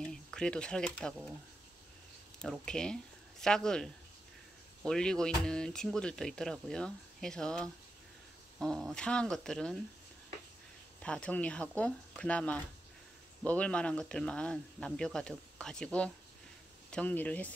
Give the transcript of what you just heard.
그래도 살겠다고 이렇게 싹을 올리고 있는 친구들도 있더라고요. 해서 상한 것들은 다 정리하고 그나마 먹을 만한 것들만 남겨가지고 정리를 했습니다.